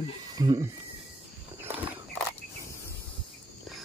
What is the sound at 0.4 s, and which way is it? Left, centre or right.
Speech, centre.